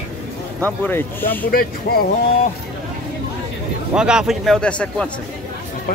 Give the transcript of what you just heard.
Tamborete. Tamborete forró. Uma garrafa de mel dessa é quanto, senhor?